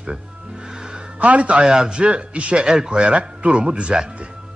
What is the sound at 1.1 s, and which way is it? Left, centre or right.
Speech, right.